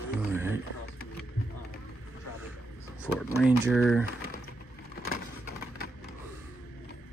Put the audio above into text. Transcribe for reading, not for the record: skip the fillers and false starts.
All right. Ford Ranger.